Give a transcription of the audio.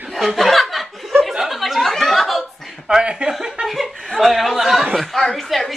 There's not much more clothes. All right. Okay, hold on. All right, reset.